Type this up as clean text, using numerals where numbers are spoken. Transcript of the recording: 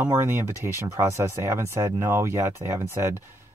Somewhere in the invitation process. They haven't said no yet. They haven't said